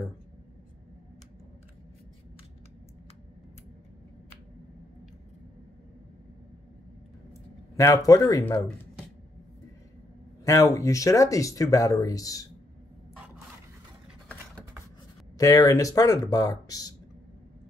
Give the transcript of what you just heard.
Now for the remote. Now you should have these two batteries. They're in this part of the box.